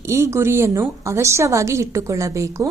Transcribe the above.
ಈ ಗುರಿಯನ್ನು ಅವಶ್ಯವಾಗಿ ಇಟ್ಟುಕೊಳ್ಳಬೇಕು.